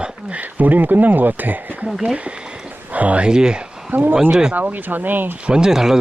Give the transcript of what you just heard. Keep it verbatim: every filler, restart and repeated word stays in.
우림 끝난 것 같아. 그러게. 아, 이게 완전히 황무지가 나오기 전에. 완전히 달라졌.